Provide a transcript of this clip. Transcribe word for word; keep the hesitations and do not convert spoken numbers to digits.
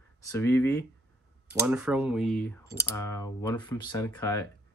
Civivi, one from We, uh, one from Sencut.